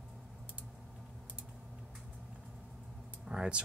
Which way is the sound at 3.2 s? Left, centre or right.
Centre.